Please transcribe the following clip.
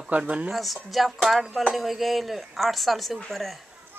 Card बनने? Job card बनने हो गए 8 साल से ऊपर है।